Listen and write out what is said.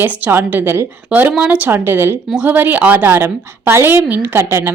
சான்றிதழ், வருமான சான்றிதழ், முகவரி ஆதாரம், பழைய மின் கட்டணம்.